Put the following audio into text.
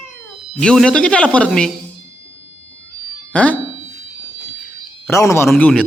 घेऊन येतो की त्याला परत मी. हां, राऊंड मारून घेऊन येतो.